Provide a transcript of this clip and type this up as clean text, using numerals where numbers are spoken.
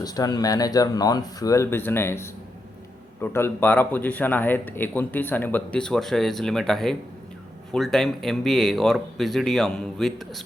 Assistant manager non fuel business, total 12 position आहेत. 29 आणि 32 वर्ष एज लिमिट आहे. Full time MBA or PGDM with.